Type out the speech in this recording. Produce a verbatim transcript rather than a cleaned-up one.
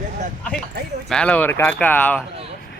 மேலே ஒரு காக்கா.